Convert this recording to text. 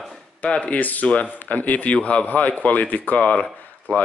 Bad issue, and if you have high quality car like